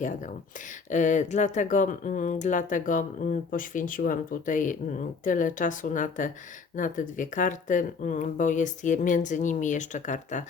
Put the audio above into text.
Dlatego poświęciłam tutaj tyle czasu na te dwie karty, bo jest między nimi jeszcze karta.